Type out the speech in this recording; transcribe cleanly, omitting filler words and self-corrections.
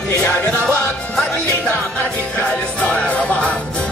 Не я виноват, обида, обидка, лесной аромат.